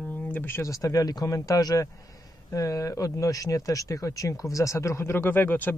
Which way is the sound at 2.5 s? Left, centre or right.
Left.